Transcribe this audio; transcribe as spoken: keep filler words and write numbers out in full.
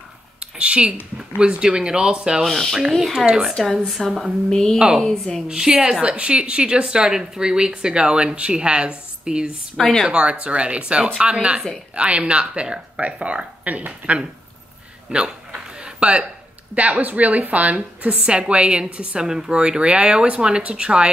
She was doing it also, and I was like, I She has done some amazing Oh, she has stuff. Like, she she just started three weeks ago, and she has these works of arts already. So It's I'm crazy. not, I am not there by far. Any, I'm, no. But that was really fun to segue into some embroidery. I always wanted to try